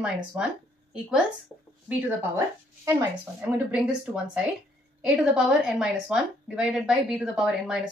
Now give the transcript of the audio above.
Minus 1 equals b to the power n minus 1. I'm going to bring this to one side. A to the power n minus 1 divided by b to the power n minus